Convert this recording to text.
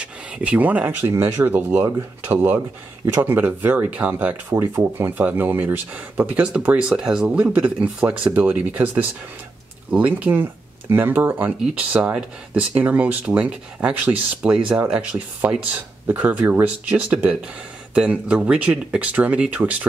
If you want to actually measure the lug to lug, you're talking about a very compact 44.5 millimeters. But because the bracelet has a little bit of inflexibility, because this linking member on each side, this innermost link, actually splays out, actually fights the curve of your wrist just a bit, then the rigid extremity to extremity